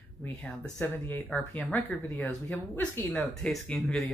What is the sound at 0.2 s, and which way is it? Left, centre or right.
Speech, centre.